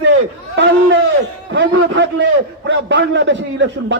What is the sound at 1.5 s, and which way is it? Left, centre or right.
A man's voice, right.